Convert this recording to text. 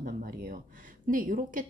말이에요. 근데 이렇게.